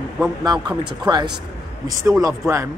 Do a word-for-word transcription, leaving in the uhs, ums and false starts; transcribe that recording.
When now coming to Christ, we still love grime.